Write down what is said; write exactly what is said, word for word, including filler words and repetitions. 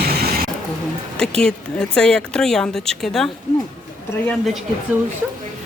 Такі, це як трояндочки, да? Ну, трояндочки це усе.